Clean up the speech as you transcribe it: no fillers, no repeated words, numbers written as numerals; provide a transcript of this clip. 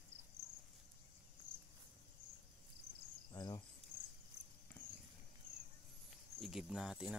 Ano, igib natin.